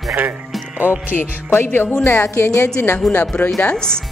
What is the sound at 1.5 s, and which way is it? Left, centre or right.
Speech, left.